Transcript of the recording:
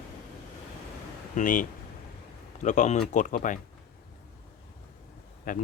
นี่ แล้วก็เอามือกดเข้าไป